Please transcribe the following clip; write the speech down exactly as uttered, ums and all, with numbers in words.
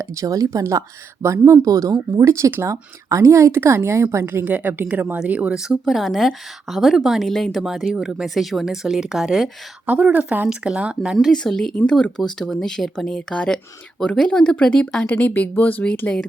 Jolly பண்ணலாம். வன்மம் போதும், முடிச்சுக்கலாம். அநியாயத்துக்கு அநியாயம் பண்றீங்க அப்படிங்கிற மாதிரி ஒரு சூப்பரான அவர் பாணியில இந்த மாதிரி ஒரு மெசேஜ் ஒண்ணு சொல்லியிருக்காரு. அவரோட ஃபேன்ஸ்க்கெல்லாம் நன்றி சொல்லி இந்த ஒரு போஸ்ட் வந்து ஷேர் பண்ணியிருக்காரு. ஒருவேளை வந்து பிரதீப் ஆண்டனி பிக் பாஸ் வீட்ல.